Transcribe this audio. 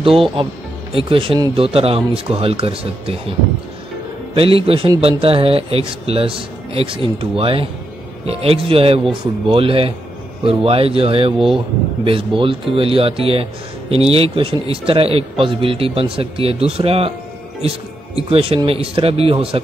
दो इक्वेशन दो तरह हम इसको हल कर सकते हैं। पहली इक्वेशन बनता है x plus x into y। ये x जो है वो फुटबॉल है और y जो है वो बेसबॉल की वैल्यू आती है, यानी ये इक्वेशन इस तरह एक पॉसिबिलिटी बन सकती है। दूसरा इस इक्वेशन में इस तरह भी हो सकता।